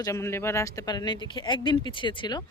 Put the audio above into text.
যেমন লেবার আসতে পারে নাই দেখে একদিন পিছিয়ে ছিল।